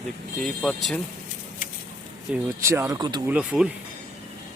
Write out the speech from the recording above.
দেখতেই পাচ্ছেন, এই হচ্ছে আরো কতগুলো ফুল।